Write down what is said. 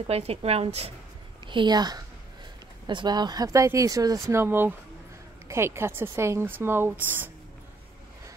Got anything round here as well? Have they? These are just normal cake cutter things, moulds.